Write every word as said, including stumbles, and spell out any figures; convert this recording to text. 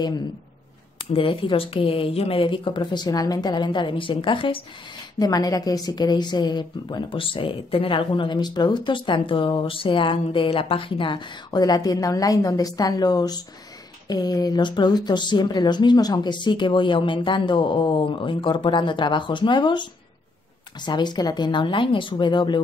De deciros que yo me dedico profesionalmente a la venta de mis encajes, de manera que si queréis eh, bueno, pues, eh, tener alguno de mis productos, tanto sean de la página o de la tienda online donde están los, eh, los productos siempre los mismos, aunque sí que voy aumentando o, o incorporando trabajos nuevos. Sabéis que la tienda online es w